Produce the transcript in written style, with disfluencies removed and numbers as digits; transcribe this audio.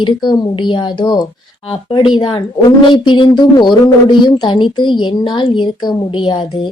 இருக்க முடியாதோ அப்படிதான் உன்னை பிரிந்தும் ஒரு நொடியும் தனித்து என்னால் இருக்க முடியாது.